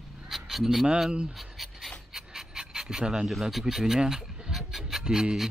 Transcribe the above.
Teman-teman, kita lanjut lagi videonya di.